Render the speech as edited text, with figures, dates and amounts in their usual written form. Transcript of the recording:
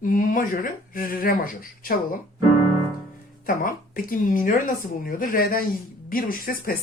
Majörü re majör. Çalalım. Tamam. Peki minör nasıl bulunuyordu? Re'den 1,5 ses pes.